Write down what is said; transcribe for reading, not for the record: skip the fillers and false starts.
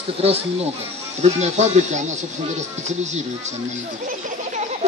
Как раз много. Рыбная фабрика, она, собственно говоря, специализируется на льду.